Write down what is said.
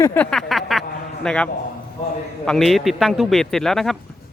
นะครับ ฝั่งนี้ติดตั้งตู้เบสเสร็จแล้วนะครับ